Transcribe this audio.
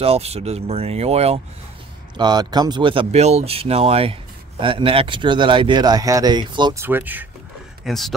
So it doesn't burn any oil. It comes with a bilge. Now an extra that I did, I had a float switch installed.